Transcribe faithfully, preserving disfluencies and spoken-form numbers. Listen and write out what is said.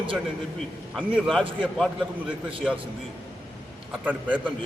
అని చెప్పి అన్ని రాజకీయ పార్టీలకు మీరు రిక్వెస్ట్ చేయాల్సింది. అట్లాంటి ప్రయత్నం.